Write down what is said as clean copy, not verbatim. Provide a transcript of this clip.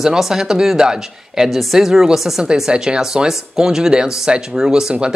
A nossa rentabilidade é de 6,67 em ações, com dividendos 7,54.